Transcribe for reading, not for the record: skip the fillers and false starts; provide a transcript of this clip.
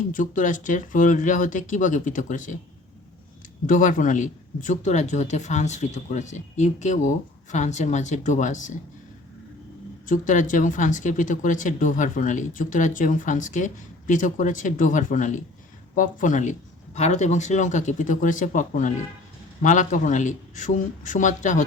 যুক্তরাষ্ট্রের ফ্লোরিডা হতে কিউবাকে পৃথক করেছে। ডোভার প্রণালী যুক্তরাজ্য হতে ফ্রান্স পৃথক করেছে। ইউকে ও ফ্রান্সের মাঝে ডোভা আছে। যুক্তরাজ্য এবং ফ্রান্সকে পৃথক করেছে ডোভার প্রণালী। যুক্তরাজ্য এবং ফ্রান্সকে পৃথক করেছে ডোভার প্রণালী। পক প্রণালী ভারত এবং শ্রীলঙ্কাকে পৃথক করেছে পক প্রণালী। মালাক্কা প্রণালী সুমাত্রা।